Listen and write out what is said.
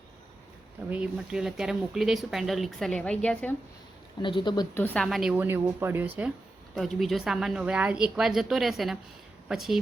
તો હવે એ મટીરિયલ અત્યારે મોકલી દઈશું. પેન્ડલ રિક્ષા લેવાઈ ગયા છે અને હજુ તો બધો સામાન એવો ને એવો પડ્યો છે. તો હજુ બીજો સામાન હવે આ એકવાર જતો રહેશે ને પછી.